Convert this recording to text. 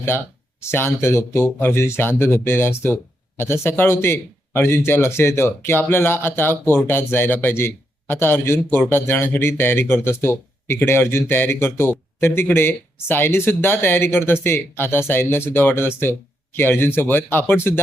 आता शांत झोपतो. अर्जुन शांत झोपलेला असतो. आता सकाळ होते. अर्जुनच्या लक्षात येतं की आपल्याला आता कोर्टात जायला पाहिजे. आता अर्जुन कोर्टात जाण्यासाठी तयारी करत असतो. इकडे अर्जुन तयारी करतो तर तिकडे सायली सुद्धा तयारी करत असते. आता सायलीला सुद्धा वाटत असतं की अर्जुन सोबत आपण सुद्धा.